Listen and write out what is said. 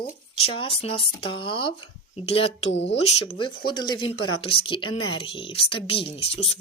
Час настав для того, щоб ви входили в імператорські енергії, в стабільність у